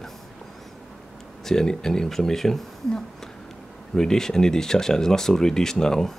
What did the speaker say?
See any inflammation? No. Reddish, any discharge? It's not so reddish now.